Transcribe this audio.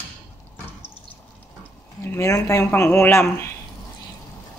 Meron tayong pang-ulam.